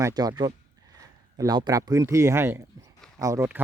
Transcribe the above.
มาจอดรถ เราปรับพื้นที่ให้ เอารถเข้า